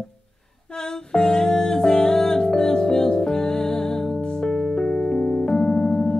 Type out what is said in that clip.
And friends and friends, friends.